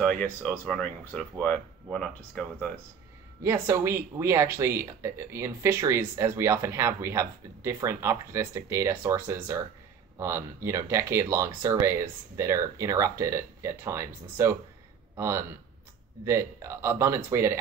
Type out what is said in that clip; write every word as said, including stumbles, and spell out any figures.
I guess I was wondering sort of why, why not just go with those? Yeah, so we, we actually, in fisheries, as we often have, we have different opportunistic data sources or, um, you know, decade-long surveys that are interrupted at, at times. And so um, that abundance-weighted